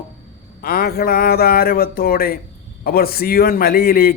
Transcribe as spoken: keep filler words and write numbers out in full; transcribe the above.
ആഹ്ലാദാരവത്തോടെ അവർ സിയോൻ മലയിലേക്ക്.